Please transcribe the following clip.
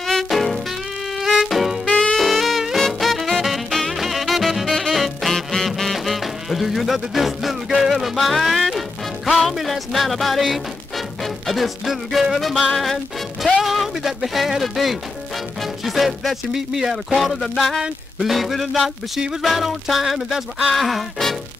Do you know that this little girl of mine called me last night about 8? This little girl of mine told me that we had a date. She said that she'd meet me at 8:45. Believe it or not, but she was right on time, and that's why I